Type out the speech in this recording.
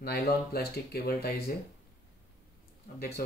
Nylon plastic cable ties है। आप देख सकते।